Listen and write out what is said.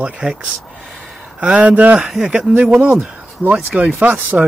Like hex, and yeah, get the new one on. Light's going fast, so.